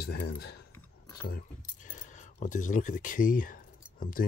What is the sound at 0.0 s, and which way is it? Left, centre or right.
Speech, left.